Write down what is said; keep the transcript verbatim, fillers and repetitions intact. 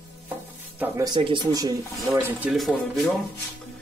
Так, на всякий случай давайте телефон уберем.